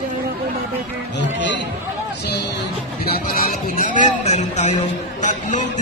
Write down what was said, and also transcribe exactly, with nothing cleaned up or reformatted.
Okay. So, pinapaalala po namin, meron tayong tatlong